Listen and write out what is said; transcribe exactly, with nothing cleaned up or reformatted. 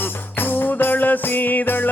பூதள சீதள.